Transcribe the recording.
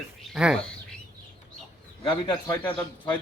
হ্যাঁ। গাভীটা ছয়টা দাঁত, ছয়।